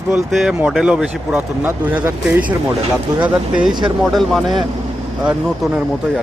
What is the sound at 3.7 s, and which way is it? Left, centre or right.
Speech, right.